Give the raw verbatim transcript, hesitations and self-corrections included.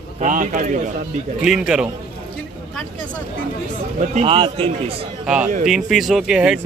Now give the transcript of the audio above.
हाँ, कट भी करो। क्लीन करो। हाँ, तीन पीस। हाँ, तीन पीस हो के हेड।